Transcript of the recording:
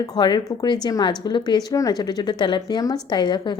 ঘরের পুকুরে যে মাছগুলো পেয়েছিল না, ছোটো ছোটো তেলাপিয়া মাছ, তাই দেখো।